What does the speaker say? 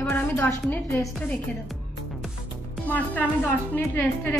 এবার আমি 10 মিনিট রেস্টে রেখে দেবো। মাছটা আমি 10 মিনিট রেস্টে।